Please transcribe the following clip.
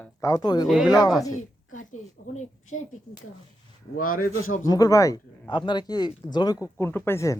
তাও তো ওইগুলো আম আছে। কাটে ওখানে সেই পিকনিক হবে। ওয়ারে তো সব। মুকুল ভাই, আপনারা কি জমি কোনটুক পাইছেন?